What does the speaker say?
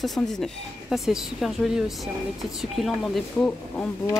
79. Ça c'est super joli aussi, hein, les petites succulentes dans des pots en bois.